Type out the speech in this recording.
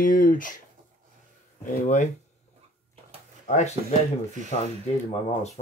Huge. Anyway, I actually met him a few times. He dated my mom's